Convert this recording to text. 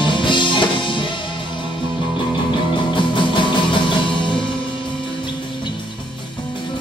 (no speech)